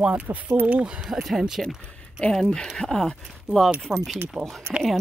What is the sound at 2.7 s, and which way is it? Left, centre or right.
Speech, centre.